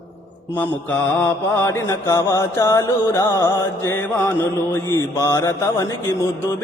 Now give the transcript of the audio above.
మము కాపాడిన కవచాలు రాజేవానులు ఈ భారతవనికి ముద్దు.